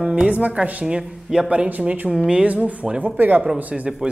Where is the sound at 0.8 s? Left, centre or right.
Right.